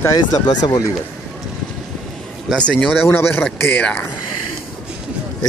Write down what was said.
Esta es la Plaza Bolívar. La señora es una berraquera.